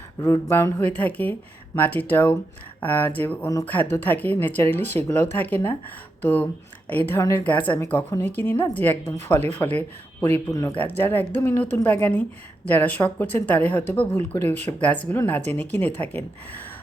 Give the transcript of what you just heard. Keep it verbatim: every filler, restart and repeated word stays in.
Root bound হয়ে থাকে, মাটিটাও যে অনুখাদ্য থাকে ন্যাচারালি সেগুলোও থাকে না। তো এই ধরনের গাছ আমি কখনোই কিনি না যে একদম ফলে ফলে পরিপূর্ণ গাছ। যারা একদমই নতুন বাগানি, যারা শখ করছেন তারাই হয়তো বা ভুল করে ওইসব গাছগুলো না জেনে কিনে থাকেন।